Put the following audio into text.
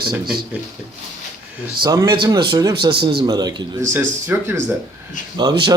Samimiyetimle söylüyorum, sesinizi merak ediyorum. Ses yok ki bizde. Abi.